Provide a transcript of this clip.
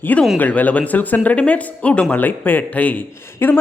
இது உங்கள் Velavan silks and readymades, Udumalaipettai. இது.